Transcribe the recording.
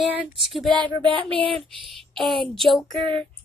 Scuba Diver Batman, and Joker.